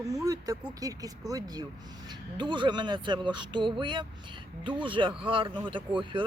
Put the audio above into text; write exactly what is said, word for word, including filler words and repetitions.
Формують таку кількість плодів. Дуже мене це влаштовує, дуже гарного такого.